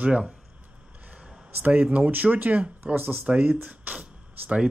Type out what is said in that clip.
Уже стоит на учете, просто стоит.